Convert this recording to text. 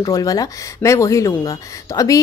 Control वाला, मैं वही लूँगा। तो अभी।